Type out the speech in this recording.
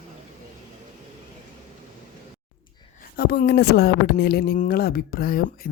അപ്പോൾ ഇങ്ങനെ സ്ലാബ് ഇടണേൽ നിങ്ങളെ അഭിപ്രായം.